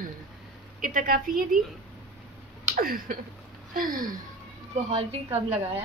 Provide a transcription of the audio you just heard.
इतना काफ़ी है दी। बहुत ही कम लगाया।